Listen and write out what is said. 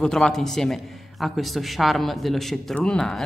L'ho trovato insieme a questo charm dello scettro lunare.